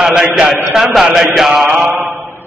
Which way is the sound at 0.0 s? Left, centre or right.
Centre.